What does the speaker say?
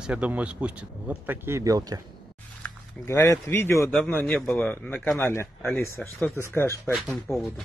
Я думаю, спустит. Вот такие белки. Говорят, видео давно не было на канале. Алиса, что ты скажешь по этому поводу?